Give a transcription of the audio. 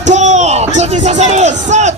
と突き刺さる。さあ。